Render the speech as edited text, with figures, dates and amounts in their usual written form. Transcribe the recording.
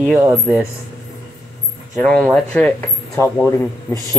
Of this General Electric Toploading machine.